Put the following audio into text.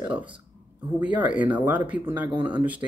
Who we are. And a lot of people not going to understand.